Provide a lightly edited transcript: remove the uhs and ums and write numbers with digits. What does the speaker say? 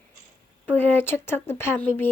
Burada çok tatlı pembe bir